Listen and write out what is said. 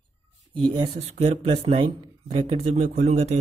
ये s square plus 9 bracket जब मैं खोलूँगा तो।